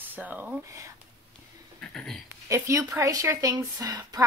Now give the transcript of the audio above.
So if you price your things